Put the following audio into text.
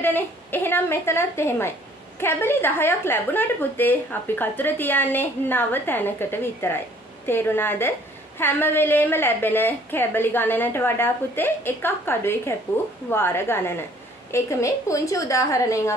එහෙනම් මෙතනත් එහෙමයි. කැබලි 10ක් ලැබුණාට පුතේ අපි කතුර තියන්නේ 9 තැනකට විතරයි. තේරුණාද? හැම වෙලේම ලැබෙන කැබලි ගණනට වඩා පුතේ එකක් අඩුයි කැපූ වාර ගණන. ඒක මේ පුංචි උදාහරණයෙන්.